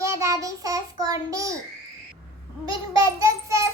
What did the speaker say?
Ready చేసుకోండి. మీరు పెద్ద.